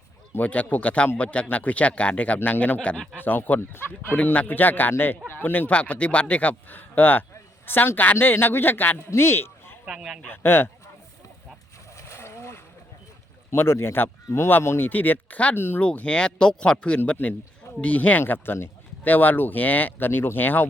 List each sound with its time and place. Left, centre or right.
0.3 s speech: left
9.8 s speech: centre
10.2 s speech: left
11.9 s boat: left
13.5 s speech: left
15.5 s speech: left
15.8 s speech: centre
17.2 s speech: left
17.7 s speech: centre